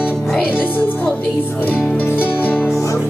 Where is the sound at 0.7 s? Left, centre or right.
Left.